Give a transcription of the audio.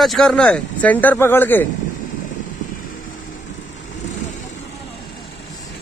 Touch करना है centre पकड़ के।